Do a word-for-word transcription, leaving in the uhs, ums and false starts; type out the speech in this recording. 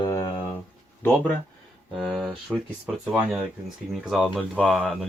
Добре. Е, Швидкість спрацювання, як наскільки мені казали, нуль два.